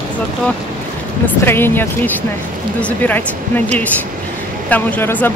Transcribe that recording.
Зато настроение отличное. Иду забирать. Надеюсь, там уже разобрали.